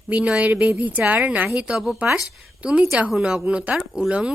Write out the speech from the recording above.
বিনয়ের ব্যভিচার নাহি তব পাশ, তুমি চাহ নগ্নতার উলঙ্গ।